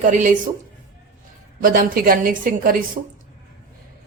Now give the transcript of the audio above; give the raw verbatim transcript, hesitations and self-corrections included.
કરી લઈશું. બદામથી ગાર્નિશિંગ કરીશું.